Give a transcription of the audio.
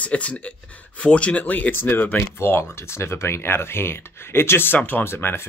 Fortunately, it's never been violent. It's never been out of hand. It just sometimes it manifests.